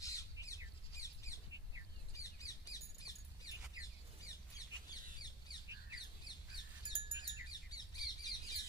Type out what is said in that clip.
(no speech)